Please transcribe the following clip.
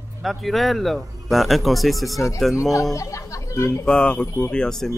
Naturel. Un conseil, c'est certainement de ne pas recourir à ces